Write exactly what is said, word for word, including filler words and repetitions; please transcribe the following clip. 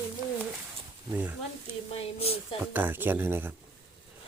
มือ เนี่ย วันปีใหม่มือสัน ปากกาเขียนให้นะครับ